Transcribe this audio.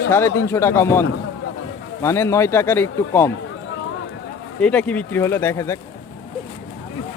350 টাকা মন, মানে 9 টাকার একটু কম। এটা কি বিক্রি হলো দেখা যাক।